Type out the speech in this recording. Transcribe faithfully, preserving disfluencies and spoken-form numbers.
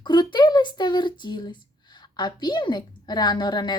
Крутились та вертілись, а півник рано.